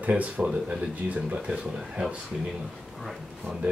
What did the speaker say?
Test for the allergies and blood test for the health screening. Right. On.